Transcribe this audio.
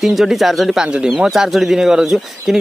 3 चोटि, 4 चोटि, 5 चोटि। म 4 चोटि दिने गर्दछु, किनकि।